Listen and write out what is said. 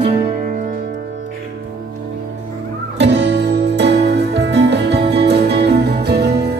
(no speech)